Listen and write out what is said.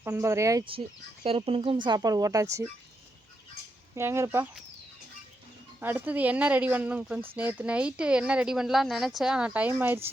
9:30 ஆயிடுச்சு. கருப்பனுக்கும் சாப்பாடு ஓட்டாச்சு. ஏங்கருப்பா. அடுத்தது என்ன ரெடி பண்ணணும் ஃப்ரெண்ட்ஸ்? நேற்று நைட்டு என்ன ரெடி பண்ணலாம்னு நினச்சேன், ஆனால் டைம் ஆயிடுச்சு.